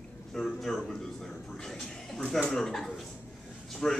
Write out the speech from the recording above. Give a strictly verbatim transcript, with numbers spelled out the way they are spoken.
There, there are windows there. Pretend, pretend there are windows. Sprays.